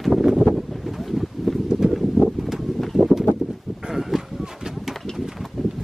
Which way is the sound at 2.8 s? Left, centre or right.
Centre.